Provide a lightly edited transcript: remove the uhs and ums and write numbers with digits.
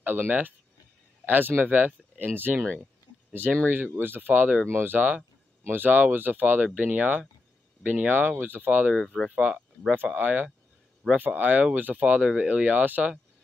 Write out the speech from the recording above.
Alemeth, Azmaveth, and Zimri. Zimri was the father of Mozah. Mozah was the father of Beniah. Beniah was the father of Rephaiah. Rephaiah was the father of Eliasa.